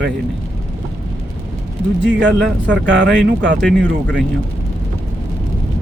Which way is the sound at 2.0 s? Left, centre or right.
Right.